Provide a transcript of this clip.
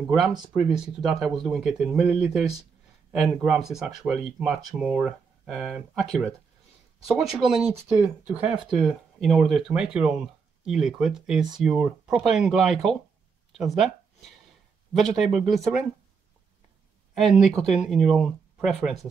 Grams. Previously to that I was doing it in milliliters, and grams is actually much more accurate. So what you're gonna need to have in order to make your own e-liquid is your propylene glycol, just that, vegetable glycerin, and nicotine in your own preferences.